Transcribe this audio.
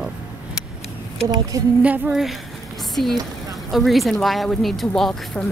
But I could never see a reason why I would need to walk from